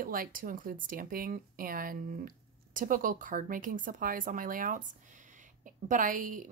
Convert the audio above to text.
Like to include stamping and typical cardmaking supplies on my layouts, but I